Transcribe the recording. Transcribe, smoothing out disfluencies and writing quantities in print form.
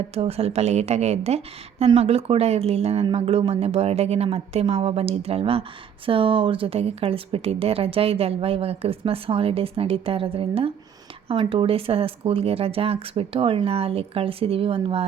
ಇವತ್ತು ಸ್ವಲ್ಪ ಲೇಟಾಗೇ ಎದ್ದೆ. ನನ್ನ ಮಗಳು ಕೂಡ ಇರಲಿಲ್ಲ. ನನ್ನ ಮಗಳು ಮೊನ್ನೆ ಬರ್ಡೇಗೆ ನಮ್ಮ ಅತ್ತೆ ಮಾವ ಬಂದಿದ್ರಲ್ವ, ಸೊ ಅವ್ರ ಜೊತೆಗೆ ಕಳಿಸ್ಬಿಟ್ಟಿದ್ದೆ. ರಜಾ ಇದೆ ಅಲ್ವಾ ಇವಾಗ, ಕ್ರಿಸ್ಮಸ್ ಹಾಲಿಡೇಸ್ ನಡೀತಾ ಇರೋದ್ರಿಂದ ಒಂದು 2 ಡೇಸ್ ಸ್ಕೂಲ್ಗೆ ರಜಾ ಹಾಕ್ಸ್ಬಿಟ್ಟು ಅವಳನ್ನ ಅಲ್ಲಿ ಕಳಿಸಿದ್ದೀವಿ ಒಂದು ವಾರ.